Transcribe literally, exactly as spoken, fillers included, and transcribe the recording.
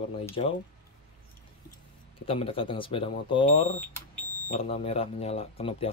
Warna hijau. Kita mendekat dengan sepeda motor, warna merah menyala, knop.